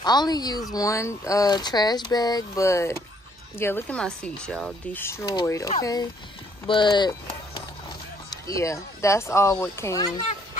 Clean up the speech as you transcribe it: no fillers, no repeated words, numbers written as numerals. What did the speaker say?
I only use one trash bag, but yeah, look at my seats, y'all. Destroyed, okay? But yeah, that's all what came.